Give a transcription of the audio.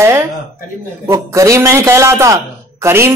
है वो करीम नहीं कहलाता। करीम।